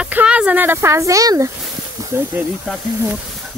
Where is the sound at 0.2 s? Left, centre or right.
Centre.